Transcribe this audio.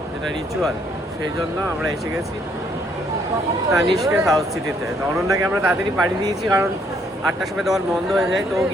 যেটা রিচুয়াল, সেই জন্য আমরা এসে গেছি তানিষ্কে সাউথ সিটিতে। তো অনন্যাকে আমরা তাড়াতাড়ি পাঠিয়ে দিয়েছি, কারণ 8টার সময় দোকান বন্ধ হয়ে যায়। তো।